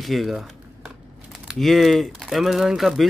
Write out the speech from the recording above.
देखिएगा, ये अमेज़न का बिल।